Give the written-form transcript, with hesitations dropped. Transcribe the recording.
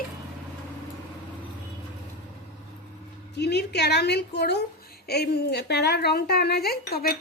চিনির ক্যারামেল করেও এই প্যাড়ার রংটা আনা যায়, তবে।